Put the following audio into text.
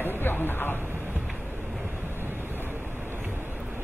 不要拿了。